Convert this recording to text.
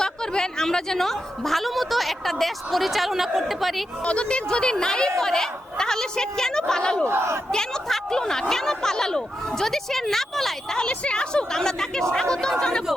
করবেন আমরা যেন ভালো মতো একটা দেশ পরিচালনা করতে পারি। পদত্যাগ যদি নাই করে তাহলে সে কেন পালালো, কেন থাকলো না, কেন পালালো? যদি সে না পালায় তাহলে সে আসুক, আমরা তাকে স্বাগতম জানাবো।